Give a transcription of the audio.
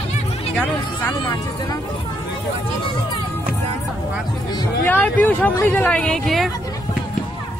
यार पीयूष हम भी जलाएंगे केक।